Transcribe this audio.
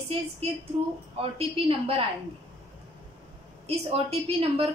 Message के through OTP number आएंगे। इस OTP number.